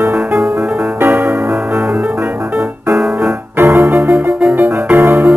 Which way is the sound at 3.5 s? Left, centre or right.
Right.